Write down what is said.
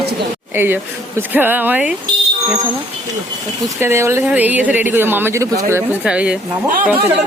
এই যে ফুচকা আমার শোনো, ফুচকা দেবে বলে এই এসে রেডি করে মামার জন্য ফুচকা, ফুচকা এই যে।